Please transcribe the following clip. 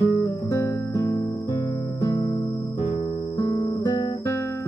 (no speech)